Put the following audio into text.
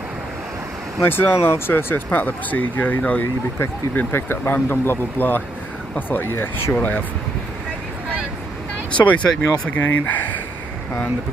And they said, oh no, sir, it's part of the procedure, you know, you've been picked at random, blah, blah, blah. I thought, yeah, sure I have. So they take me off again, and they